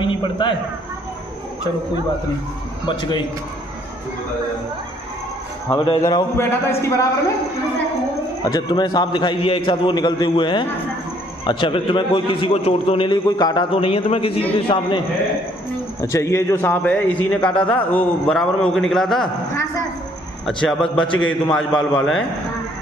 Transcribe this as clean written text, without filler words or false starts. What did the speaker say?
नहीं पड़ता है। चलो कोई बात नहीं, बच गई। हाँ बेटा इधर आओ। बैठा था इसकी बराबर में। अच्छा, तुम्हें सांप दिखाई दिया एक साथ वो निकलते हुए हैं? अच्छा, फिर तुम्हें कोई किसी को चोट तो नहीं लगी, कोई काटा तो नहीं है तुम्हें किसी सांप ने? अच्छा, ये जो सांप है इसी ने काटा था, वो बराबर में होके निकला था? हाँ सर। अच्छा, बस बच गए तुम आज बाल बाल हैं।